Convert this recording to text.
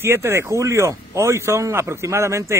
7 de julio, hoy son aproximadamente